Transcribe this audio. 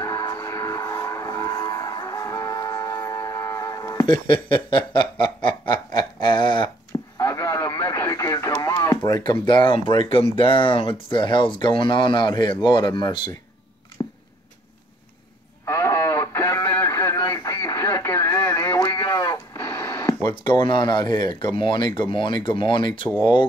I got a Mexican tomorrow. Break them down, break them down. What the hell's going on out here? Lord have mercy. Uh-oh, 10 minutes and 19 seconds in. Here we go. What's going on out here? Good morning, good morning, good morning to all.